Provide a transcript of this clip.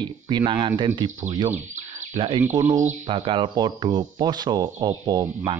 Pinanganten diboyong. Lah ing kono bakal padha poso apa.